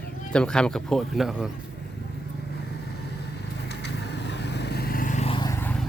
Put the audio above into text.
จะมาขายหมากข้าวโพดพี่น้อง